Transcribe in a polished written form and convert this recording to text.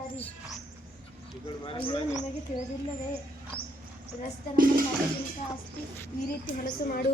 ಅಯ್ಯೋ, ನಿಮಗೆ ತಿಳಿದಿಲ್ಲವೇ? ರಸ್ತೆ ನಮ್ಮ ಸಾರ್ವಜನಿಕ ಆಸ್ತಿ. ಈ ರೀತಿ ಹೊಲಸು ಮಾಡುವುದು.